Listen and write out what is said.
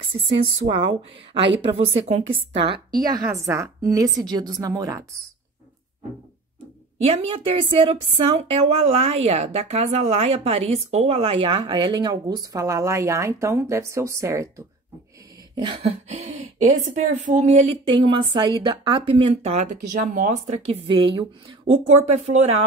Sensual aí para você conquistar e arrasar nesse Dia dos Namorados. E a minha terceira opção é o Alaïa, da casa Alaïa Paris, ou Alaïa. A Ellen Augusto fala Alaïa, então deve ser o certo. Esse perfume, ele tem uma saída apimentada, que já mostra que veio. O corpo é floral.